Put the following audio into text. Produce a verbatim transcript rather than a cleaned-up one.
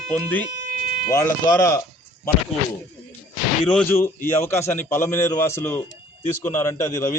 పొంది వాళ్ళ ద్వారా మనకు ఈరోజు ఈ అవకాశాన్ని పలమనేరు వాసులు తీసుకున్నారంటే అది రవి.